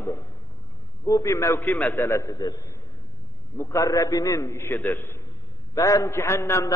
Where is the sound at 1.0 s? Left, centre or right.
Left.